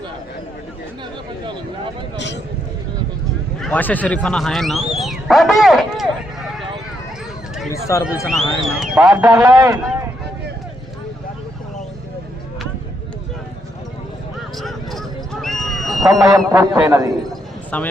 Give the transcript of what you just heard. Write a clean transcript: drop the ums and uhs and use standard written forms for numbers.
బాషా షరీఫ్ అన్న హాయ్ అన్న. విస్తార్ బుల్స్ అన్న హాయ్ అన్న. Border line. సమయం పూర్తయినది. సమయం.